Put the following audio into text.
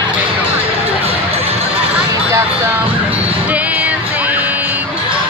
We've got some dancing.